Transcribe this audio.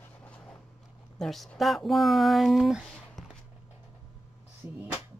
There's that one. Let's see.